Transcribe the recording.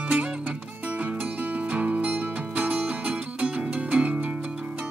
(no speech)